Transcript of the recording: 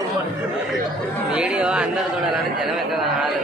Video అందరు చూడాలని జనం ఎక్కువ కనబడాలి.